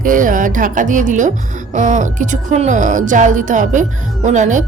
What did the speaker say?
ঢাকা দিয়ে দিল। কিছুক্ষণ জাল দিতে হবে উনানে।